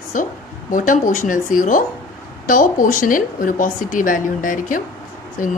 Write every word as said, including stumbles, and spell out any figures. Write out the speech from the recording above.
So bottom പോർഷനിൽ zero, top പോർഷനിൽ ഒരു പോസിറ്റീവ് വാല്യൂ ഉണ്ടായിരിക്കും. സോ.